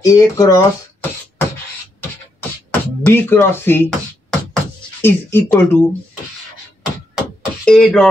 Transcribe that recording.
A cross B cross C is equal to A dot।